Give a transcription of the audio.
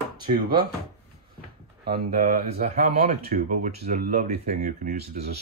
tuba, and it's a harmonic tuba, which is a lovely thing. You can use it as a